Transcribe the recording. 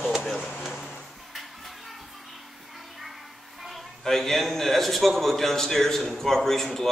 Whole building. Hi again. As we spoke about downstairs and in cooperation with the